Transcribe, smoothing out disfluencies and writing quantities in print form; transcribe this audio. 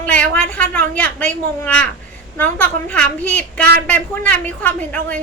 แล้วว่าถ้าน้องอยากได้มงอ่ะ น้องตอบคำถามผิดการเป็นผู้นำมีความเห็นอกเห็น